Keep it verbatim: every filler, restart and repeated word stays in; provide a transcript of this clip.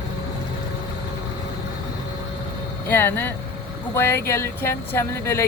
Yəni Qubaya gəlirken Çamlıbel'e.